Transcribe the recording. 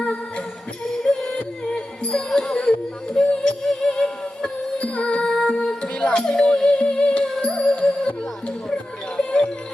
แผ่นดินสิ้นดี ไปอย่าง มีหลานกี่คน มีหลานกี่คนเดียว